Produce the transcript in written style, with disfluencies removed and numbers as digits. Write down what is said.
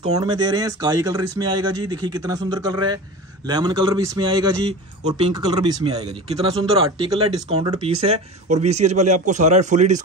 Discount में दे रहे हैं। स्काई कलर इसमें आएगा जी, देखिए कितना सुंदर कलर है। लेमन कलर भी इसमें आएगा जी और पिंक कलर भी इसमें आएगा जी। कितना सुंदर आर्टिकल है, डिस्काउंटेड पीस है और VCH वाले आपको सारा फुली।